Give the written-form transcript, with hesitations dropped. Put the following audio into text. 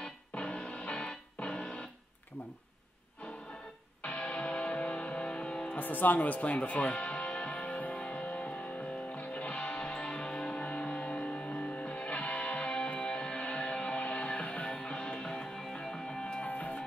Come on. That's the song I was playing before.